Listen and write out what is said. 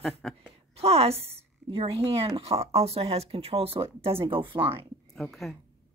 Plus, your hand also has control so it doesn't go flying. Okay.